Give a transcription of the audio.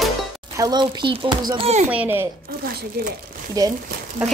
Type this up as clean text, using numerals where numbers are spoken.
Hello, peoples of the planet. Oh gosh, I did it. You did? Okay.